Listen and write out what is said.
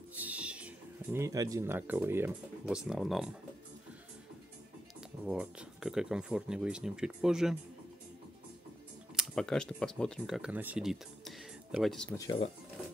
Они одинаковые в основном. Вот. Какая комфортнее, выясним чуть позже. А пока что посмотрим, как она сидит. Давайте сначала.